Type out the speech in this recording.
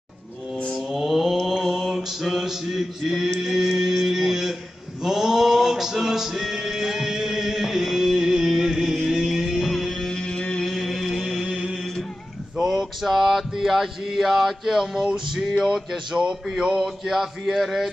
Δόξα σοι, Κύριε, δόξα σοι. Δόξα τη Αγία και ομοουσίω και ζωοποιώ και αδιαιρέτω.